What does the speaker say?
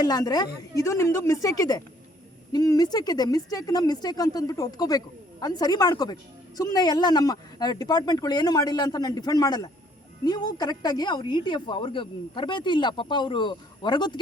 ಇಲ್ಲ ಅಂದರೆ ಇದು ನಿಮ್ಮದು ಮಿಸ್ಟೇಕ್ ಇದೆ, ನಿಮ್ಮ ಮಿಸ್ಟೇಕ್ ಇದೆ. ಮಿಸ್ಟೇಕ್ನ ಮಿಸ್ಟೇಕ್ ಅಂತಂದ್ಬಿಟ್ಟು ಒಪ್ಕೋಬೇಕು, ಅದನ್ನ ಸರಿ ಮಾಡ್ಕೋಬೇಕು. ಸುಮ್ಮನೆ ಎಲ್ಲ ನಮ್ಮ ಡಿಪಾರ್ಟ್ಮೆಂಟ್ಗಳು ಏನು ಮಾಡಿಲ್ಲ ಅಂತ ನಾನು ಡಿಫೆಂಡ್ ಮಾಡಲ್ಲ. ನೀವು ಕರೆಕ್ಟಾಗಿ ಅವ್ರು ETF, ಅವ್ರಿಗೆ ತರಬೇತಿ ಇಲ್ಲ ಪಾಪ, ಅವರು ಹೊರಗೊತ್ತಿಗೆ.